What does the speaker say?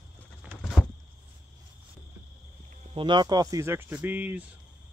We'll knock off these extra bees.